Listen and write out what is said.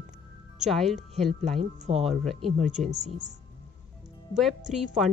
Child Helpline for emergencies. Web3